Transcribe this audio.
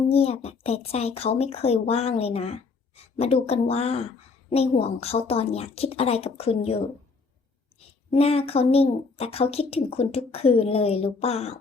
เงียบนะแต่ใจเขาไม่เคยว่างเลยนะ มาดูกันว่าในหัวของเขาตอนเนี้ยคิดอะไรกับคุณอยู่ หน้าเขานิ่ง แต่เขาคิดถึงคุณทุกคืนเลยหรือเปล่า